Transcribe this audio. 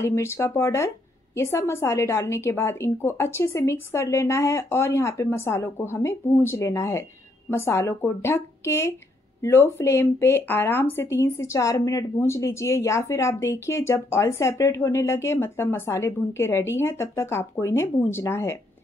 काली मिर्च का पाउडर। ये सब मसाले डालने के बाद इनको अच्छे से मिक्स कर लेना है और यहाँ पे मसालों को हमें भूंज लेना है। मसालों को ढक के लो फ्लेम पे आराम से 3 से 4 मिनट भूंज लीजिए, या फिर आप देखिए जब ऑयल सेपरेट होने लगे, मतलब मसाले भून के रेडी हैं, तब तक आपको इन्हें भूंजना है।